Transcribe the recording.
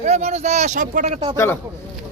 চলো।